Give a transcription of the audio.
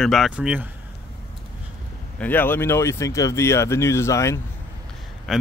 Hearing back from you. And yeah, let me know what you think of the new design. And